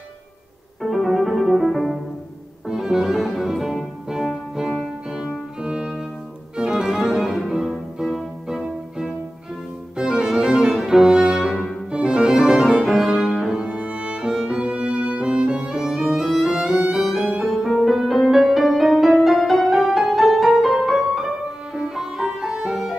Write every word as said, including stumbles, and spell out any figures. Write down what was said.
(no speech)